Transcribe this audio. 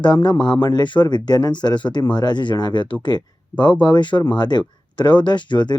ધામના મહામંડલેશ્વર વિદ્યાનંદ સરસ્વતી મહારાજે જણાવ્યું હતું કે ભાવભાવેશ્વર મહાદેવ ત્રયોદશ જ્યોતિર્લિંગ.